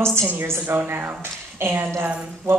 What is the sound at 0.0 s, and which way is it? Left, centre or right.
Speech, right.